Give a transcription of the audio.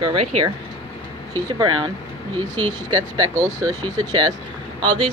Girl right here. She's a brown. You see she's got speckles, so she's a chess. All these